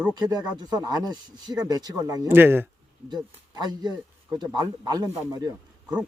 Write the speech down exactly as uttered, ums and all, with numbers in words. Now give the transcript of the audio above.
이렇게 돼가지고선 안에 씨- 씨가 맺히걸랑이요. 네, 네. 이제 다 이게 그저 말, 말른단 말이에요. 그럼.